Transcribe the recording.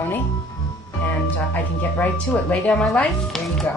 And I can get right to it. Lay down my life. There you go.